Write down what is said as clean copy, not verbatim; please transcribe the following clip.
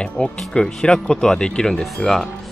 大きく開くことはできるんですが、